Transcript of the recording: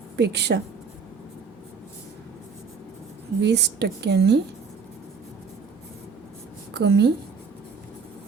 पेक्षा 20 टक्क्यांनी कमी.